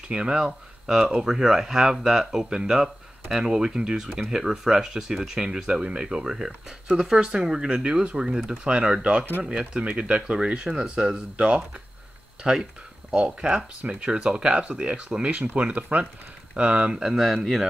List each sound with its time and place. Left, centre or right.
0.1 s speech: right
13.1 s speech: right
17.0 s speech: centre